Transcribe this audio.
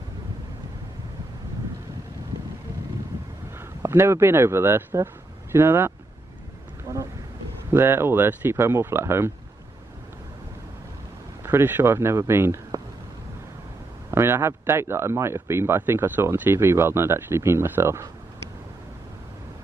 I've never been over there, Steph. Do you know that? Why not? There, oh, there's Steep Holm or Flat Home. Pretty sure I've never been. I mean, I have doubt that I might have been, but I think I saw it on TV rather than I'd actually been myself.